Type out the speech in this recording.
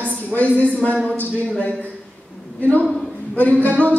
Asking, why is this man not doing like, you know? But you cannot.